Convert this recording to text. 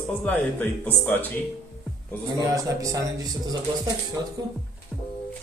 Rozpoznaję tej postaci. No nie masz napisane gdzieś, co to za postać w środku?